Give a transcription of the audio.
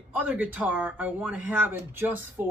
Other guitar, I want to have it just for